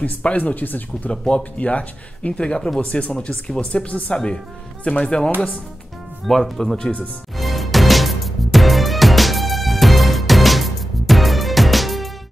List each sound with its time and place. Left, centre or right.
0.0 s speech: left
1.1 s speech: centre
1.6 s speech: left
6.2 s speech: centre
7.3 s music: centre